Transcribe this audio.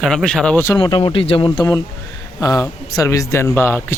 কারণ আপনি সারা বছর মোটামুটি যেমন তেমন সার্ভিস দেন বা কিছু।